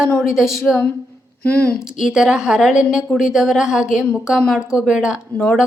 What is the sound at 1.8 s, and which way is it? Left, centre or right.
A woman's voice, centre.